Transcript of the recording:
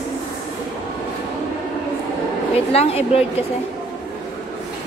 Wait lang, i-blurred kasi.